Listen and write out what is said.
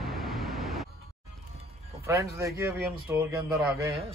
तो फ्रेंड्स देखिए, अभी हम स्टोर के अंदर आ गए हैं।